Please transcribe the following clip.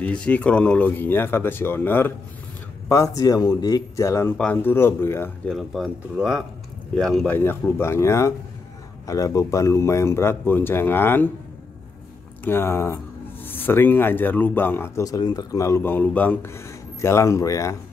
Jadi si kronologinya kata si owner, pas dia mudik jalan Pantura bro ya, jalan Pantura yang banyak lubangnya, ada beban lumayan berat boncengan, nah sering ngajar lubang atau sering terkena lubang-lubang jalan bro ya.